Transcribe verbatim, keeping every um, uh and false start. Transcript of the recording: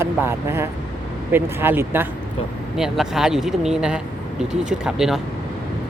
พันบาทนะฮะ เป็นคาลิตนะ ครับ เนี่ยราคาอยู่ที่ตรงนี้นะฮะ อยู่ที่ชุดขับด้วยเนาะ